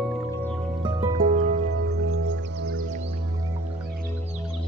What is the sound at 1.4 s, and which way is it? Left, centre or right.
Music, right.